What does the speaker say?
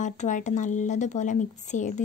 ബാറ്ററുമായിട്ട് നല്ലതുപോലെ മിക്സ് ചെയ്ത്.